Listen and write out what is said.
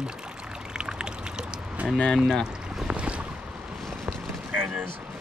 And then there it is.